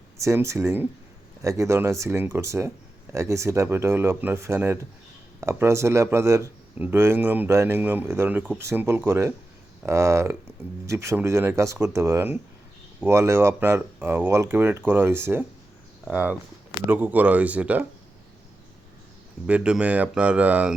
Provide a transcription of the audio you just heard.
Same ceiling, একই ধরনের ceiling করছে, একই সেট আপ। এটা হলো আপনার ফ্যানের। আপনারা চাইলে আপনাদের drawing room, dining room এ ধরনের খুব সিম্পল করে জিপসাম ডিজাইনের কাজ করতে পারেন। ওয়ালেও আপনার ওয়াল ক্যাবিনেট করা হয়েছে, ডোকু করা হয়েছে। এটা বেডরুমে আপনার।